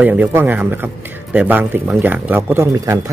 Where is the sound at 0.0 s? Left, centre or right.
Centre.